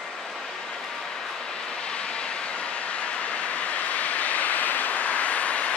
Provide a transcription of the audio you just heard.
(no speech)